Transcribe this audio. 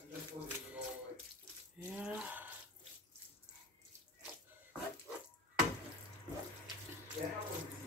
Yeah.